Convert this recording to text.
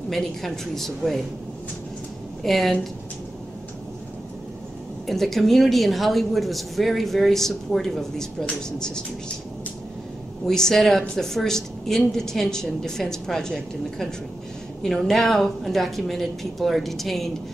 Many countries away. And the community in Hollywood was very, very supportive of these brothers and sisters. We set up the first in-detention defense project in the country. You know, now undocumented people are detained.